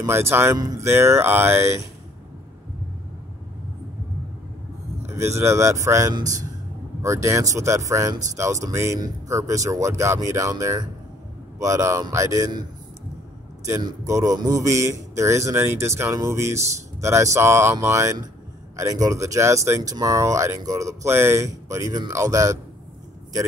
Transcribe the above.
In my time there, I visited that friend or danced with that friend. That was the main purpose or what got me down there. But I didn't go to a movie. There isn't any discounted movies that I saw online. I didn't go to the jazz thing tomorrow. I didn't go to the play. But even all that, getting